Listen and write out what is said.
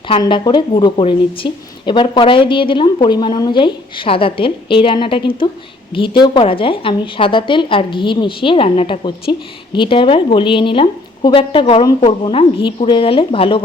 ঠান্ডা করে গুঁড়ো করে নিচ্ছি। এবার কড়াইয়ে দিয়ে দিলাম পরিমাণ অনুযায়ী সাদা তেল। এই রান্নাটা কিন্তু ঘিতেও করা যায়। আমি সাদা তেল আর ঘি মিশিয়ে রান্নাটা করছি। ঘিটা এবার গলিয়ে নিলাম। খুব একটা গরম করব না, ঘি পুড়ে গেলে ভালো।